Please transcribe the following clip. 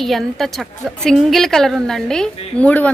ఎంత చక్కగా single colour ఉందండి. మూడు.